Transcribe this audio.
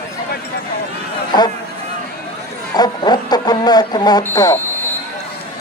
খুব খুব গুরুত্বপূর্ণ একটি মুহূর্ত।